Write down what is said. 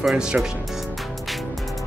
For instructions.